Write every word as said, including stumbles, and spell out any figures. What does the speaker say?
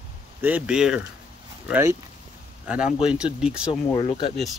They bear, right? And I'm going to dig some more. Look at this.